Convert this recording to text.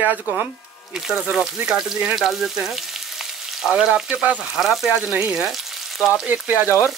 प्याज को हम इस तरह से रफली काट दिए हैं, डाल देते हैं। अगर आपके पास हरा प्याज नहीं है तो आप एक प्याज और।